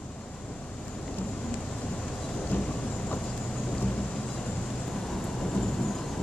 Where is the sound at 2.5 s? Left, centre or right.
Left.